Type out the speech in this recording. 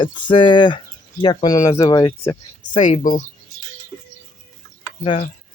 Це, як воно називається? Сейбл. Да.